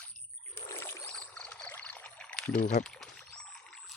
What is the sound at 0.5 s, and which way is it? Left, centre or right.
Rowboat, centre.